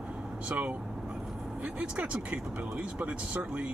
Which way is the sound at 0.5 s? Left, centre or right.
Right.